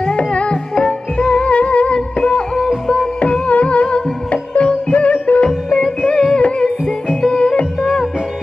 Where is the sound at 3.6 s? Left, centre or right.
Left.